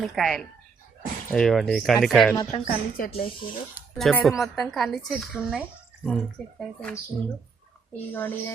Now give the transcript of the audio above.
కందికాయలు. ఇవ్వండి కందికాయలు. మొత్తం కంది చెట్లు వేసారు. చెప్పు. మొత్తం కంది చెట్లు ఉన్నాయి. కంది చెట్లు అయితే వేసారు. ఇదిగోండి.